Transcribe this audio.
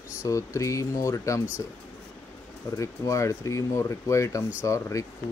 So three more terms required, three more required terms are